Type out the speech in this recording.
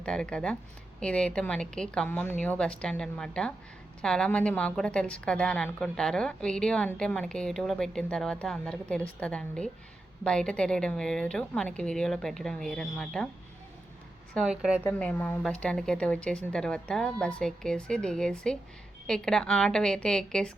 కదా, ఇదైతే మనకి ఖమ్మం new bus stand అనమాట. చాలామంది మాకు కూడా తెలుసు కదా అని అనుకుంటారు. వీడియో అంటే మనకి యూట్యూబ్లో పెట్టిన తర్వాత అందరికీ తెలుస్తుందండి. బయట తెలియడం వేరు, మనకి వీడియోలో పెట్టడం వేరు అనమాట. సో ఇక్కడైతే మేము బస్ స్టాండ్కి అయితే వచ్చేసిన తర్వాత బస్ ఎక్కేసి దిగేసి ఇక్కడ ఆటో అయితే ఎక్కేసి.